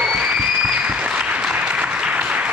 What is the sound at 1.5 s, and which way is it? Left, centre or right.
Applause, right.